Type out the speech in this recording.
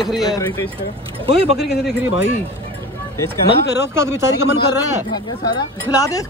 देख रही है। ओए बकरी कैसे देख रही है भाई? मन कर रहा है उसका, तो बेचारी का मन कर रहा है। खिला दे।